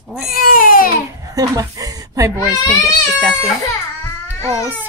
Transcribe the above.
Let's see. My boys think it's disgusting. Oh,